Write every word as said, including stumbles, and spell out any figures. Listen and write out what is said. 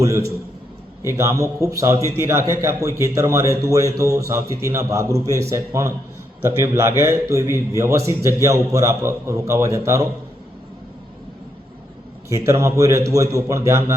બોલ્યો છું. એ ગામો ખૂબ સાવચેતી રાખે કે આ કોઈ ખેતરમાં રહેતું હોય તો સાવચેતીના ભાગરૂપે સહેજ પણ તકલીફ લાગે તો એવી વ્યવસ્થિત જગ્યા ઉપર આપ રોકાવા જતા રહો. ખેતરમાં કોઈ રહેતું હોય તો પણ ધ્યાન.